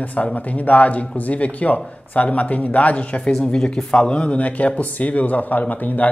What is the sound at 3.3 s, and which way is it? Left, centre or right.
Speech, centre.